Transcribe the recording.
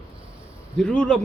The rule of